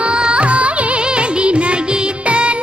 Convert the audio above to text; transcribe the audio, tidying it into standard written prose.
ఏలిన.